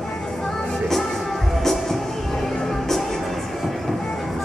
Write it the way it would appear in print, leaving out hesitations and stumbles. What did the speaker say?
6, 9.